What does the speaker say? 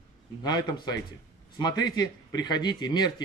На этом сайте. Смотрите, приходите, мерьте.